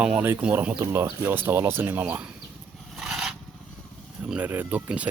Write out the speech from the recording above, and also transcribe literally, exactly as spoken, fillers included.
আসসালামু আলাইকুম রহমতুল্লাহ। কী অবস্থা, ভালো আছেন মামা? আপনার দক্ষিণ সাইড।